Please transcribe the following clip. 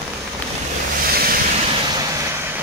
(no speech)